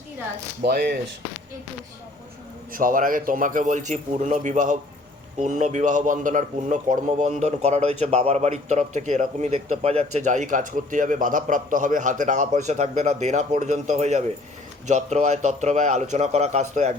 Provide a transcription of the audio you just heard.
দাস। বয়স? 21। সবার আগে তোমাকে বলছি, পূর্ণ বিবাহ বন্ধন আর পূর্ণ কর্মবন্ধন করা রয়েছে বাবার বাড়ির তরফ থেকে, এরকমই দেখতে পাওয়া যাচ্ছে। যাই কাজ করতে যাবে বাধাপ্রাপ্ত হবে, হাতে টাকা পয়সা থাকবে না, দেনা পর্যন্ত হয়ে যাবে। যত্র আয় তত্র ব্যয়, আলোচনা করা কাজ তো।